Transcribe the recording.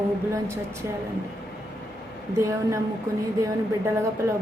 ఊబిలోంచి వచ్చేయాలండి. దేవుని నమ్ముకుని దేవుని బిడ్డలుగా పిలువ.